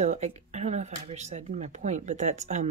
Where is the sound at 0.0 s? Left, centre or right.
Right.